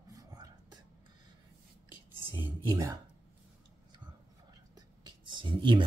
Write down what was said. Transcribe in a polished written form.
Fart. Kitsin imä. Fart. Kitsin imä.